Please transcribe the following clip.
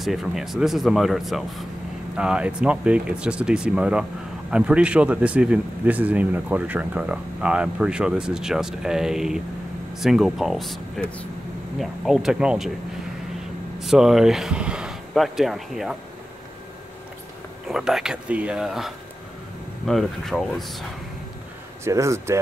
See it from here. So this is the motor itself. It's not big, it's just a DC motor. I'm pretty sure that this isn't even a quadrature encoder. I'm pretty sure this is just a single pulse. It's, yeah, old technology. So back down here, we're back at the motor controllers. So yeah, this is